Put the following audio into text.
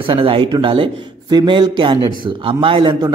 అనేది హైట్ ఉండాలి. Female candidates అమ్మాయిలు ఎంత ఉండాలి?